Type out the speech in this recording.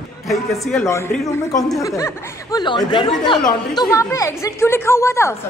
कहीं किसी के लॉन्ड्री रूम में कौन जाता है? वो लॉन्ड्री रूम था। लॉन्ड्री तो वहाँ पे एग्जिट क्यों लिखा हुआ था?